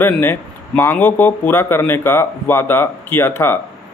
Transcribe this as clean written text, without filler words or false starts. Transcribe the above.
ने मांगों को पूरा करने का वादा किया था।